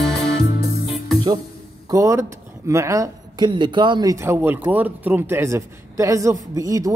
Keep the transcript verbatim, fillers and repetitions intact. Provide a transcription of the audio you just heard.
شوف chord مع كل كامل يتحول chord، تروم تعزف تعزف بايد.